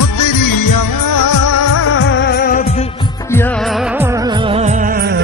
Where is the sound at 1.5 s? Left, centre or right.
Left.